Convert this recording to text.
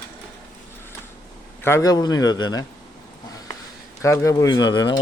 Karga burnuyla dene. Karga burnuyla dene.